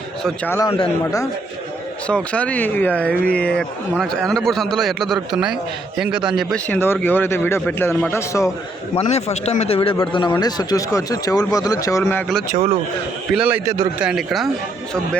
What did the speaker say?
So చాలా ఉంటాయి అన్నమాట. సో ఒకసారి ఇవి మన అనంతపూర్ సంతలో ఎట్లా దొరుకుతున్నాయి, ఏం కదా అని చెప్పేసి ఇంతవరకు ఎవరైతే వీడియో పెట్టలేదన్నమాట. సో మనమే ఫస్ట్ టైం అయితే వీడియో పెడుతున్నామండి. సో చూసుకోవచ్చు, చెవులు పోతులు, చెవులు మేకలు, చెవులు పిల్లలు అయితే దొరుకుతాయండి ఇక్కడ. సో.